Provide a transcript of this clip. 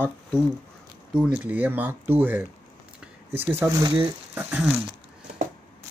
Mark 2 निकली है, mark 2 है। इसके साथ मुझे।